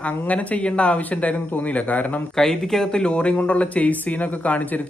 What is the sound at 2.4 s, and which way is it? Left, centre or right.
Speech, centre.